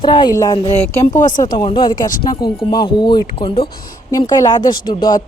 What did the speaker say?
ಇಲ್ಲ ಅಂದರೆ ಕೆಂಪು ವಸ್ತ್ರ ತೊಗೊಂಡು ಅದಕ್ಕೆ ಅರಿಶಿನ, ಕುಂಕುಮ, ಹೂವು ಇಟ್ಕೊಂಡು ನಿಮ್ಮ ಕೈಲಿ ಆದಷ್ಟು ದುಡ್ಡು.